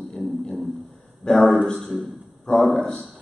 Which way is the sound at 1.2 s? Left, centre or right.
Left.